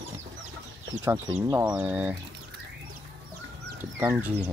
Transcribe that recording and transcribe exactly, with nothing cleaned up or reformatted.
Chỉ trang kính nó chỉ căn gì.